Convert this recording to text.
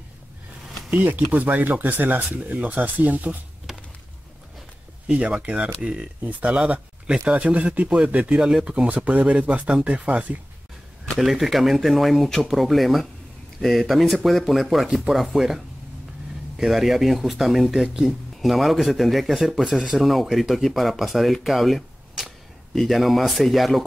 Y aquí pues va a ir lo que es los asientos y ya va a quedar instalada. La instalación de este tipo de tira LED, pues, como se puede ver, es bastante fácil. Eléctricamente no hay mucho problema. También se puede poner por aquí por afuera. Quedaría bien justamente aquí. Nada más lo que se tendría que hacer pues es hacer un agujerito aquí para pasar el cable y ya nomás sellarlo.